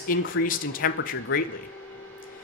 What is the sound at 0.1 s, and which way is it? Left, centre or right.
Speech, left.